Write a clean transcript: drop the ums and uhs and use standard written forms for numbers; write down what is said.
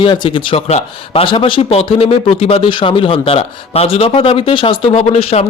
চিকিৎসকরা। পাশাপাশি পথে নেমে প্রতিবাদে সামিল হন তারা। 5 দফা দাবিতে স্বাস্থ্য ভবনের সামনে।